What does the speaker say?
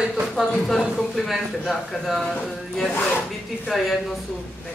I to spada u stvari u komplimente, da, kada jedno je kritika, jedno su.